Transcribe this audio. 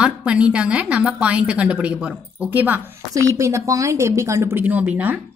Mark பண்ணிட்டாங்க, நம்ம பாயிண்ட்டை கண்டுபிடிக்க போகிறோம். ஓகேவா? ஸோ இப்போ இந்த பாயிண்ட் எப்படி கண்டுபிடிக்கணும் அப்படின்னா,